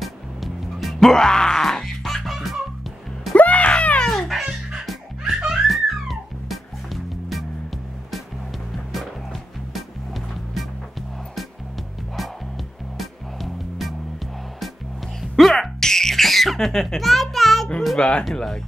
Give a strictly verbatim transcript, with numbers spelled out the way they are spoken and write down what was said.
Bye, Bye, Lux.